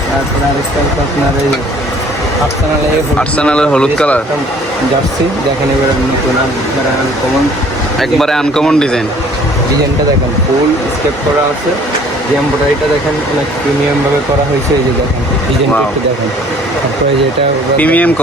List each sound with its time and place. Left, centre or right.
3.2 s speech: centre
7.9 s speech: centre
17.7 s speech: left